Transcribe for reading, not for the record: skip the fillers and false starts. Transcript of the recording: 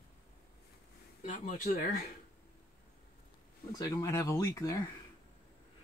Not much there. Looks like I might have a leak there.